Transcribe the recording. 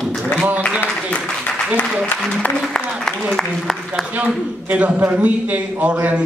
De modo tal que esto implica una identificación que nos permite organizar.